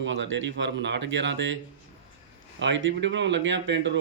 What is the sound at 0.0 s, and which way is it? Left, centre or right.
Speech, right.